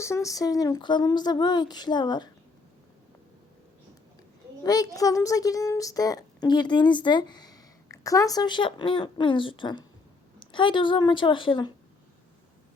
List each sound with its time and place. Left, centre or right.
0.0 s a woman's voice: centre
4.6 s a woman's voice: centre